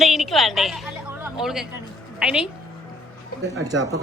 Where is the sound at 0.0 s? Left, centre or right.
Centre.